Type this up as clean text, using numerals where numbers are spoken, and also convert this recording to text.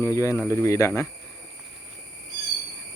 അനുയോജ്യമായ നല്ലൊരു വീടാണ്.